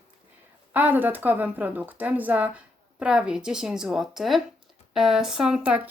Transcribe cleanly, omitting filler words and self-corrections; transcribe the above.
A dodatkowym produktem za prawie 10 zł są takie.